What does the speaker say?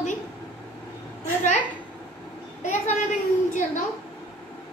अभी राइट, ऐसा मैं भी नीचे चलता हूँ।